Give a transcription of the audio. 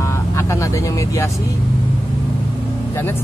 Akan adanya mediasi, Janet.